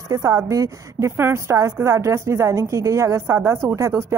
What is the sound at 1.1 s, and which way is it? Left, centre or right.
A woman's voice, right.